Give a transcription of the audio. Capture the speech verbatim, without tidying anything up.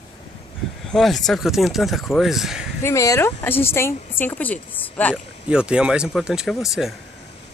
Olha, sabe que eu tenho tanta coisa. Primeiro, a gente tem cinco pedidos. Vai. E, e eu tenho a mais importante, que é você.